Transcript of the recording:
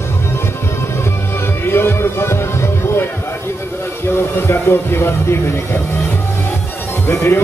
Прием рукопашного боя – один из разделов подготовки воспитанников.